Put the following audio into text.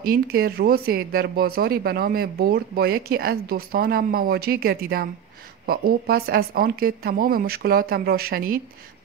این که روزی در بازاری به نام بورد با یکی از دوستانم مواجه گردیدم و او پس از آنکه تمام مشکلاتم را شنید.